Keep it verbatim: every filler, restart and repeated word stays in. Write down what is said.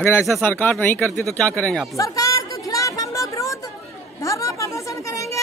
अगर ऐसा सरकार नहीं करती तो क्या करेंगे आप लोग? सरकार के खिलाफ हम लोग विरोध धरना प्रदर्शन करेंगे।